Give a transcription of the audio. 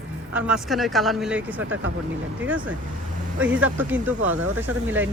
আর মাঝখানে ওই কালার মিলে কিছু একটা কাপড় নিলেন, ঠিক আছে? ওই হিজাব তো কিনতেও পাওয়া যায়, ওদের সাথে মিলাই।